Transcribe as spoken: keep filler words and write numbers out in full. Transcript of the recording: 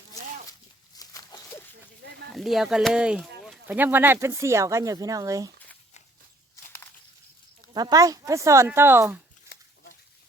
อันเดียวกันเลยปัญญาวันได้เป็นเสี่ยวกันอยู่พี่น้องเอ้ย ไปไปไปสอนต่อ